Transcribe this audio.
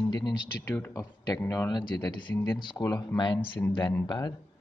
Indian Institute of Technology, that is Indian School of Mines in Dhanbad.